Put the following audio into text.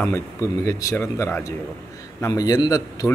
அமைப்பு மிகச்சிறந்த ராஜயோகம். நம்ம எந்த தொழில்.